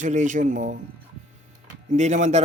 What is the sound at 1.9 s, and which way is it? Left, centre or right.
Speech, right.